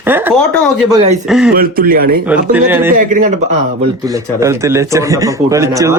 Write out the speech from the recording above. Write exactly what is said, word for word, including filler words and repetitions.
Photo നോക്കിയപ്പോ guys വെളുത്തുള്ളിയാണ്. വെളുത്തുള്ളിയാണ്. Packet കണ്ടപ്പോ ആ വെളുത്തുള്ളി അച്ചാർ. വെളുത്തുള്ളി അച്ചാർ. ചോറിനൊപ്പം കൂട്ടാനാ. വെളുത്തുള്ളി.